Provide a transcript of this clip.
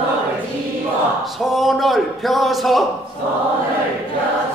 손을 펴서.